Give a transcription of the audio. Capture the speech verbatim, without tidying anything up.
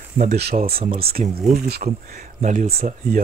Надышался морским воздушком, налился.